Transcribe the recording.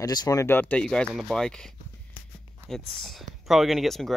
I just wanted to update you guys on the bike. It's probably going to get some